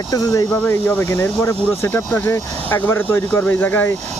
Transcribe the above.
দেখতেছে যে এইভাবে এই হবে কিনা। এরপরে পুরো সেট আপটা সে একবারে তৈরি করবে। এই জায়গায়।